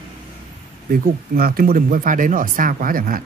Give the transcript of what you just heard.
Vì cái modem wifi đấy nó ở xa quá chẳng hạn.